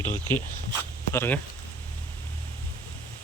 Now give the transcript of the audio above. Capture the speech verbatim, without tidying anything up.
இருக்குது பாருங்கள்.